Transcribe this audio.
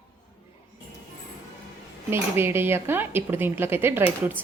నెయ్యి వేడయ్యాక ఇప్పుడు దీంట్లోకైతే డ్రై ఫ్రూట్స్.